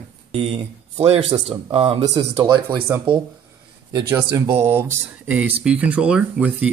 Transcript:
The Flair system. This is delightfully simple. It just involves a speed controller with the